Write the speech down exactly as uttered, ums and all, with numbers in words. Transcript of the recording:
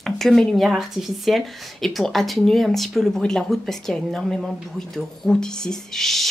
que mes lumières artificielles et pour atténuer un petit peu le bruit de la route parce qu'il y a énormément de bruit de route ici, c'est chiant.